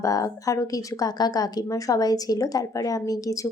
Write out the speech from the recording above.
বা আরও কিছু কাকা কাকিমা সবাই ছিল। তারপরে আমি কিছু।